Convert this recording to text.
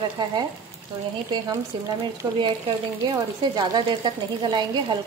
रखा है। तो यहीं पे हम शिमला मिर्च को भी ऐड कर देंगे और इसे ज़्यादा देर तक नहीं गलाएंगे, हल्का।